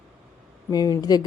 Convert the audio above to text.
మేము ఇంటి దగ్గర.